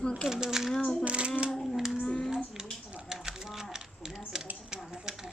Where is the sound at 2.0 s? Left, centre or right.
Centre.